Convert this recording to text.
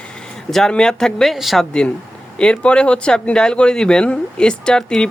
যার মেয়াদ থাকবে 7 দিন। এরপরে হচ্ছে আপনি ডায়াল করে দিবেন *।